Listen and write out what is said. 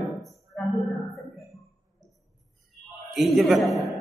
Gandhigram centre. এই যে।